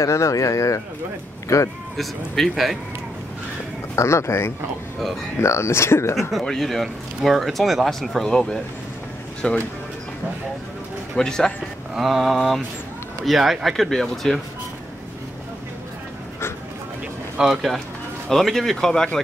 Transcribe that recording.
No, yeah. No, go ahead. Good. Are you paying? I'm not paying. Oh. No, I'm just kidding. What are you doing? It's only lasting for a little bit. So, what'd you say? Yeah, I could be able to. Oh, okay. Let me give you a call back in like